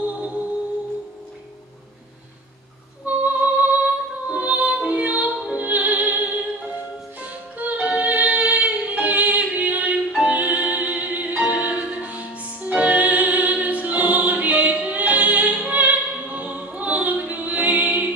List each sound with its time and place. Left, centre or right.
0.0 s music: right
3.1 s music: right
9.5 s singing: right
10.2 s opera: right